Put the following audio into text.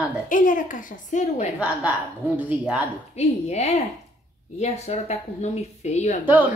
Ele era cachaceiro, era? Vagabundo, viado. E é? E a senhora tá com nome feio agora. Tô.